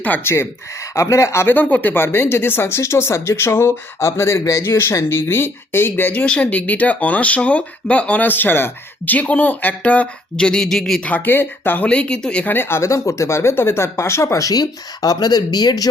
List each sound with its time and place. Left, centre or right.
0.3 s speech: left
1.5 s speech: left
6.2 s speech: centre
11.0 s speech: left
12.5 s speech: left